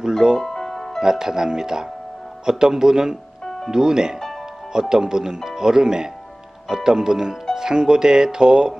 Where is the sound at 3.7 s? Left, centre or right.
Centre.